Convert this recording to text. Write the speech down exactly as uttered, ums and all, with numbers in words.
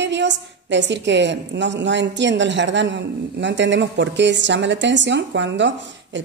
Medios, decir que no, no entiendo, la verdad, no, no entendemos por qué llama la atención cuando el